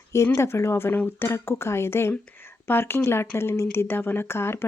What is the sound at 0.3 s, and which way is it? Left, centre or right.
Speech, left.